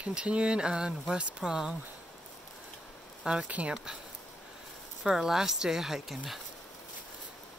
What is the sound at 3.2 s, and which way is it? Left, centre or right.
Speech, centre.